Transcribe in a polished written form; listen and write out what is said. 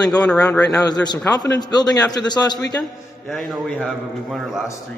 Going around right now? Is there some confidence building after this last weekend? Yeah, you know, we've won our last three.